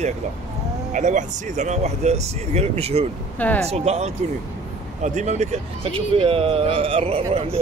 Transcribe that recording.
هكذا على واحد السيد، زعما واحد السيد قال لك مجهول، soldat inconnu. ديما ملي كتشوفي.